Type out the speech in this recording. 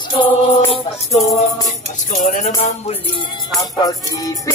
Pasko, Pasko, Pasko na naman muli ang pag-ibig.